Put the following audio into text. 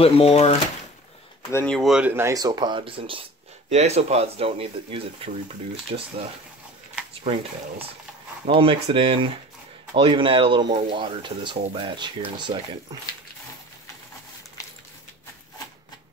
Bit more than you would an isopod, since the isopods don't need to use it to reproduce, just the springtails. And I'll mix it in. I'll even add a little more water to this whole batch here in a second.